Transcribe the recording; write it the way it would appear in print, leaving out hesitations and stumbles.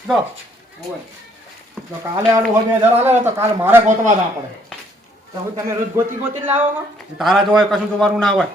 જો. હોય. જો કાલે આલુ હોય 2000 આલે ને તો કાલે મારે ગોતવા ના પડે. તો હું તમે રોજ ગોતી ગોતી લાવો છો? તારા જોવાય, કશું જોવાનું ના હોય.